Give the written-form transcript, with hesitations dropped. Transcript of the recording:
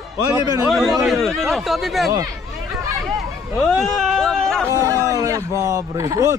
ओ, ये पहनो, ये पहनो। टोपी पहन। अरे बाप रे। ओ।